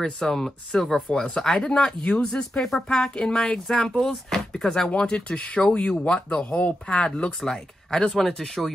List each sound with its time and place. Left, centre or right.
0.2 s speech: centre